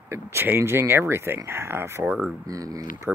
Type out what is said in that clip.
Changing everything for